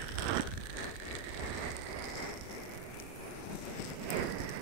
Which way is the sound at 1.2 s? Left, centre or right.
Right.